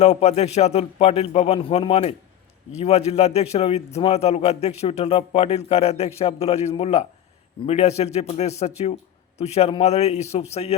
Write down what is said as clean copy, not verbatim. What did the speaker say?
उपाध्यक्ष अतुल पाटील, बबन होनमाने, युवा जिल्हाध्यक्ष रवी धुमाळ, तालुका अध्यक्ष विठ्ठलराव पाटील, कार्याध्यक्ष अब्दुल अजीज मुल्ला, मीडिया सेलचे प्रदेश सचिव तुषार मादळे, युसुफ सय्यद.